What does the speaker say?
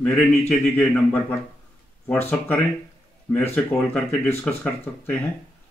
मेरे नीचे दिए गए नंबर पर व्हाट्सअप करें, मेरे से कॉल करके डिस्कस कर सकते हैं।